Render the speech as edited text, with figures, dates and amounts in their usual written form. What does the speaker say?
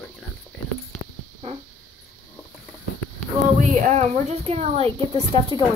Working on right now. Huh? Well, we're just gonna like get the stuff to go.